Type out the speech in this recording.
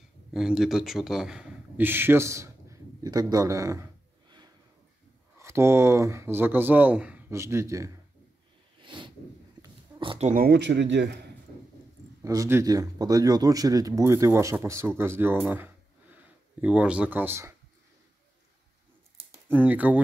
Где-то что-то исчез и так далее. Кто заказал, ждите. Кто на очереди, ждите. Подойдет очередь, будет и ваша посылка сделана, и ваш заказ. Никого.